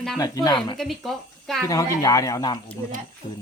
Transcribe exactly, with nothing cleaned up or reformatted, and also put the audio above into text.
น้ำมันเปื่อยมันก็มีเกาะกลาง ที่เขากินยาเนี่ยเอาน้ำอมมาคืน.